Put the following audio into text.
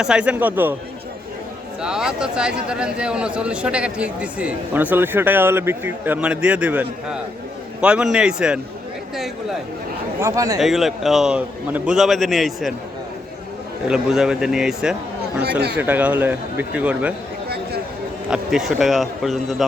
চাইছেন কত? চাওয়া তো চাইছি ধরেন যে 3900 টাকা ঠিক দিছি। 3900 টাকা হলে বিক্রি মানে দিয়ে দিবেন। হ্যাঁ। কয় মণ নিয়ে আইছেন? এই তো এইগুলাই মাফা নেই। এইগুলো মানে বোঝা বেঁধে নিয়ে আইছেন। এগুলো বোঝা বেঁধে নিয়ে আইছে, 3900 টাকা হলে বিক্রি করবে। 3800 টাকা পর্যন্ত দাম।